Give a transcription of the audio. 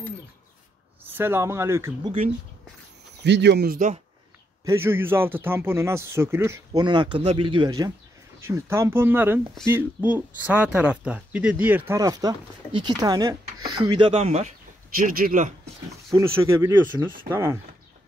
Selamun aleyküm. Bugün videomuzda Peugeot 106 tamponu nasıl sökülür onun hakkında bilgi vereceğim. Şimdi tamponların bir bu sağ tarafta bir de diğer tarafta iki tane şu vidadan var. Cırcırla bunu sökebiliyorsunuz. Tamam.